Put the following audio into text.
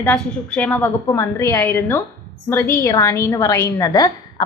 വനിതാ ശിശുക്ഷേമ വകുപ്പ് മന്ത്രിയായിരുന്നു സ്മൃതി ഇറാനി എന്ന് പറയുന്നത്.